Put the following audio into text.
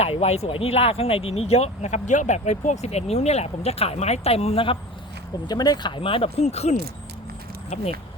ญ่ไวสวยนี่รากข้างในดินนี่เยอะนะครับ เยอะแบบไอ้พวก 11 นิ้วเนี่ยแหละผมจะขายไม้เต็มนะครับ ผมจะไม่ได้ขายไม้แบบเพิ่งขึ้น ครับนี่